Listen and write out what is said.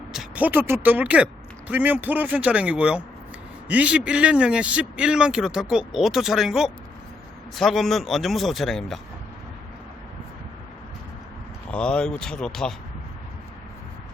자, 포토2 더블 cab 프리미엄 풀옵션 차량이고요. 21년형에 11만 킬로 탔고 오토 차량이고 사고 없는 완전 무사고 차량입니다. 아이고, 차 좋다.